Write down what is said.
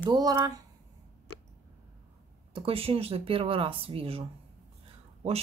Доллара. Такое ощущение, что первый раз вижу. Очень.